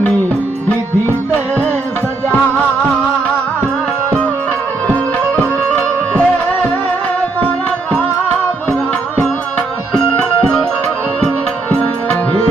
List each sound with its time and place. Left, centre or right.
5.7 s music: left
9.6 s music: centre